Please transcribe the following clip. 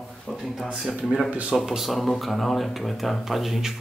Vou tentar ser a primeira pessoa a postar no meu canal, né? Porque vai ter uma par de gente.